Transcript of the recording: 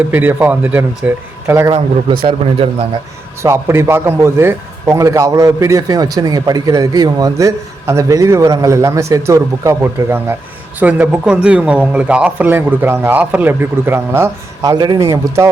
பிடிஎஃபாக வந்துகிட்டே இருந்துச்சு. டெலிகிராம் குரூப்பில் ஷேர் பண்ணிகிட்டே இருந்தாங்க. ஸோ அப்படி பார்க்கும்போது உங்களுக்கு அவ்வளோ பிடிஎஃபையும் வச்சு நீங்கள் படிக்கிறதுக்கு இவங்க வந்து அந்த வெளி விவரங்கள் எல்லாமே சேர்த்து ஒரு புக்காக போட்டிருக்காங்க. ஸோ இந்த புக்கு வந்து இவங்க உங்களுக்கு ஆஃபர்லேயும் கொடுக்குறாங்க. ஆஃபரில் எப்படி கொடுக்குறாங்கன்னா, ஆல்ரெடி நீங்கள் புத்தா.